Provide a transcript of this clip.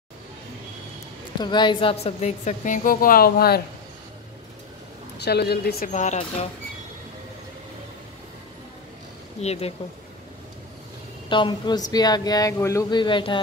तो गाइस आप सब देख सकते हैं, कोको आओ बाहर, चलो जल्दी से बाहर आ जाओ। ये देखो टॉम क्रूज भी आ गया है, गोलू भी बैठा।